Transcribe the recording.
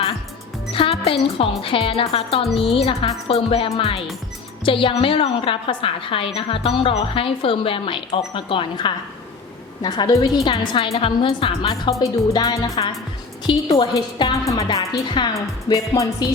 ถ้าเป็นของแท้นะคะ ตอนนี้นะคะเฟิร์มแวร์ใหม่ จะยังไม่รองรับภาษาไทยนะคะ ต้องรอให้เฟิร์มแวร์ใหม่ออกมาก่อนค่ะ นะคะ โดยวิธีการใช้นะคะเพื่อนสามารถเข้าไปดูได้นะคะ ที่ตัว H9 ธรรมดาที่ทางเว็บ Monzy.